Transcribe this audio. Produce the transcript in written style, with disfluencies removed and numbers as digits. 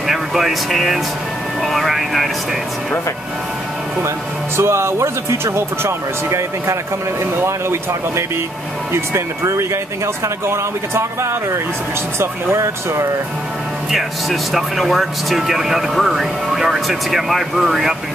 In everybody's hands all around the United States. Perfect. Cool, man. So what does the future hold for Chalmers? You got anything kind of coming in the line? I know we talked about maybe you expand the brewery. You got anything else kind of going on we can talk about? Or you said there's some stuff in the works, or? Yes, there's stuff in the works to get another brewery, or to get my brewery up and